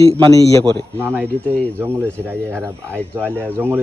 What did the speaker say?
মানে ইয়ে করে। না না, এটিতে জঙ্গলে সেটা জঙ্গলে।